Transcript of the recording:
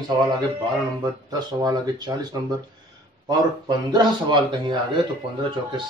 सवाल आ गए 12 नंबर, 10 सवाल आ गए 40 नंबर और 15 सवाल कहीं आ गए तो 15 चौके।